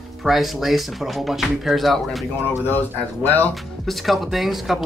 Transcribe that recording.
Price laced and put a whole bunch of new pairs out. We're gonna be going over those as well. Just a couple things, a couple